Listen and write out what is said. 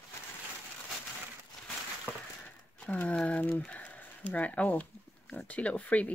Right, oh, got two little freebie